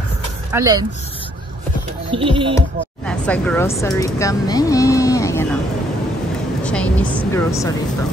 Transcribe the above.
Alin? Nasa grocery kami. Ayan o. Chinese grocery to.